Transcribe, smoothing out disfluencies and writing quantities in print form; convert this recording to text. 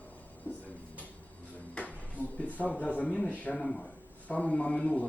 Заміни. Ну, підстав для заміни ще немає. Станом на минуле.